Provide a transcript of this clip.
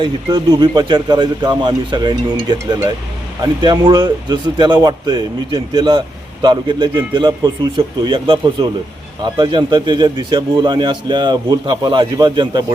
इथं धोबी पछाड करायचं काम आम्ही सगळ्यांनी मिळून घेतलेलं आहे आणि त्यामुळं जसं त्याला वाटतंय मी जनतेला, तालुक्यातल्या जनतेला फसवू शकतो, एकदा फसवलं, आता जनता त्याच्या दिशाभूल आणि असल्या भूल थापाला अजिबात जनता.